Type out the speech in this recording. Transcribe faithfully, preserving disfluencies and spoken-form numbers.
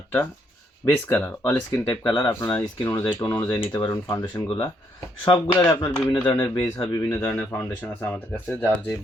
Base colour, all skin type colour. আপনারা skin অনুযায়ী, tone অনুযায়ী নিতে পারবেন ফাউন্ডেশনগুলো। সবগুলোর আপনার বিভিন্ন ধরনের বেস হয়, বিভিন্ন ধরনের ফাউন্ডেশন আছে আমাদের কাছে, যার যে।